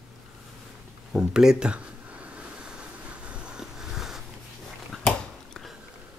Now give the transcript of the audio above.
Completa.